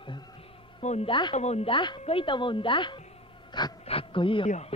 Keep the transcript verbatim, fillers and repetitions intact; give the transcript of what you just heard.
思うんだ、思うんだ、かっこいいと思うんだ。か、かっこいいよ。